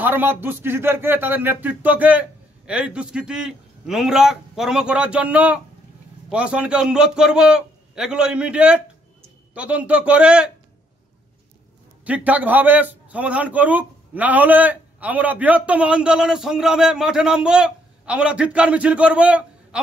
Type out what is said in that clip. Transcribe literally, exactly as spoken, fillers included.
হারমাত দুষ্কৃতীদেরকে, তাদের নেতৃত্বকে এই দুষ্কৃতী নোংরা কর্ম করার জন্য প্রশাসনকে অনুরোধ করব, এগুলো ইমিডিয়েট তদন্ত করে ঠিকঠাকভাবে সমাধান করুক। না হলে আমরা বৃহত্তম আন্দোলনের সংগ্রামে মাঠে নামবো, আমরা ধিৎকার মিছিল করব।